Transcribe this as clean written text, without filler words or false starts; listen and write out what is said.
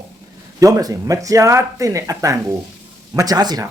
ပြောမယ်ဆိုရင် မကြားသင့်တဲ့အသံကို မကြားစေတာ။